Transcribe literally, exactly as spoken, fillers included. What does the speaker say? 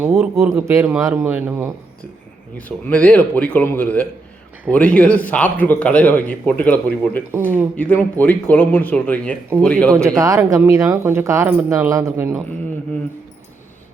ஊருக்கு ஊருக்கு பேர் மாறுமோ என்னமோ. நீங்கள் சொன்னதே இல்லை பொறி குழம்புங்கிறத. பொரிங்கிறது சாப்பிட்ருக்கோம் கடையில் வாங்கி பொட்டுக்கடலை பொறி போட்டு. இது என்ன பொறி குழம்புன்னு சொல்கிறீங்க? பொறி கொஞ்சம் காரம் கம்மி தான், கொஞ்சம் காரம் இருந்தால் நல்லா இருந்திருக்கும் இன்னும். ம்.